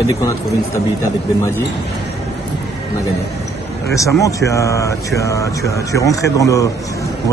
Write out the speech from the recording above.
Dès qu'on a trouvé une stabilité avec Belmadi, on a gagné. Récemment, tu es rentré dans le, on